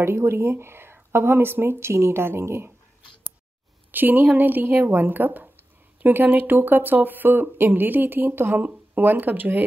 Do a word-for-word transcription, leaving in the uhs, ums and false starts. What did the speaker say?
हो रही है। अब हम इसमें चीनी डालेंगे। चीनी हमने ली है वन कप, क्योंकि हमने two cups of इमली ली थी तो हम वन कप जो है।